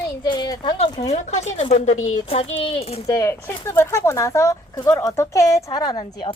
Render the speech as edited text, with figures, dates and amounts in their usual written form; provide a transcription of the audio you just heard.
이제 단감 교육하시는 분들이 자기 이제 실습을 하고 나서 그걸 어떻게 잘하는지.